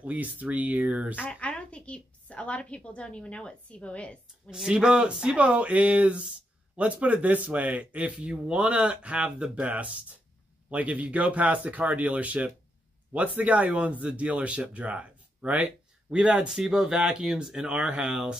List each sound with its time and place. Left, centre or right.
0.0 s speech: right
1.1 s a woman's voice: left
4.6 s speech: centre
16.2 s speech: centre